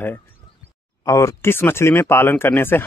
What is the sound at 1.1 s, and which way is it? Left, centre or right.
Speech, left.